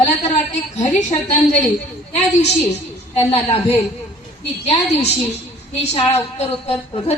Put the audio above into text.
मला तर वाटते खरी श्रद्धांजली त्या दिवशी त्यांना लाभेल की ज्या दिवशी ही शाळा उत्तरोत्तर प्रगत.